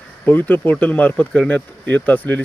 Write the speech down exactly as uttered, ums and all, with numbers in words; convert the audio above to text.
पवित्र पोर्टलमार्फत करण्यात येत असलेली.